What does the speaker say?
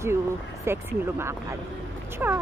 Medyo sexy lumakad. Char!